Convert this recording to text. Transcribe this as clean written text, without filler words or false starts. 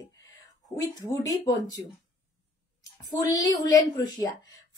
With hoodie poncho, fully woollen Croatia.